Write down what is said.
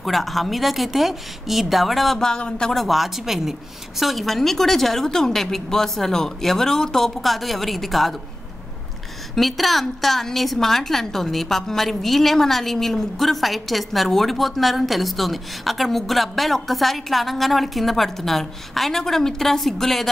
కూడా హమీదాకైతే ఈ దవడవ భాగం అంతా కూడా వాచిపోయింది. సో ఇవన్నీ కూడా జరుగుతూ ఉంటాయి బిగ్ బాస్లో. ఎవరు తోపు కాదు, ఎవరు ఇది కాదు. మిత్ర అంతా అన్నేసి మాటలు అంటుంది పాపం. మరి వీళ్ళేమనాలి? వీళ్ళు ముగ్గురు ఫైట్ చేస్తున్నారు, ఓడిపోతున్నారు అని తెలుస్తుంది. అక్కడ ముగ్గురు అబ్బాయిలు ఒక్కసారి ఇట్లా అనగానే వాళ్ళు కింద పడుతున్నారు. అయినా కూడా మిత్ర సిగ్గు లేదా?